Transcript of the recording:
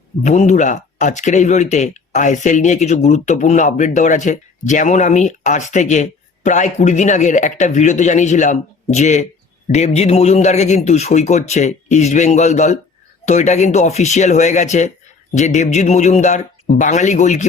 বন্ধুরা, আজকের এই ভিডিওতে আইএসএল নিয়ে কিছু গুরুত্বপূর্ণ আপডেট দেওয়ার আছে। যেমন আমি আজ থেকে প্রায় 20 দিন আগের একটা ভিডিওতে জানিয়েছিলাম যে দেবজিৎ মজুমদারকে কিন্তু সই করছে ইস্টবেঙ্গল দল। তো এটা কিন্তু অফিসিয়াল হয়ে গেছে যে দেবজিৎ মজুমদার বাঙালি গোলকিপার।